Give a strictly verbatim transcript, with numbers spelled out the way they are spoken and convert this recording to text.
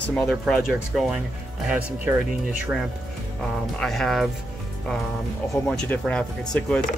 Some other projects going. I have some Caridina shrimp. Um, I have um, a whole bunch of different African cichlids.